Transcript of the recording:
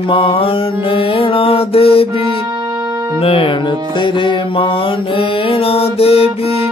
माँ नैना देवी, नैन तेरे माँ नैना देवी।